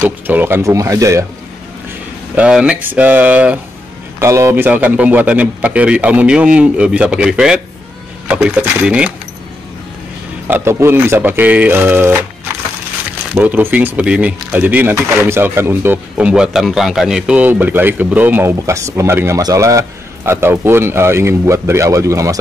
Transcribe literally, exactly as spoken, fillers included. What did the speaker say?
Colokan rumah aja ya. Uh, next, uh, kalau misalkan pembuatannya pakai aluminium, uh, bisa pakai rivet, pakai rivet seperti ini, ataupun bisa pakai uh, baut roofing seperti ini. Nah, jadi nanti kalau misalkan untuk pembuatan rangkanya itu balik lagi ke bro, mau bekas lemari nggak masalah, ataupun uh, ingin buat dari awal juga nggak masalah.